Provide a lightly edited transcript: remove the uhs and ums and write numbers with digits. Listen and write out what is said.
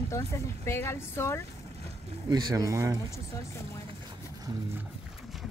Entonces les pega el sol y se muere. Mucho sol se muere.